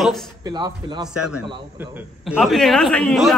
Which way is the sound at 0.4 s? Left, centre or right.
Centre.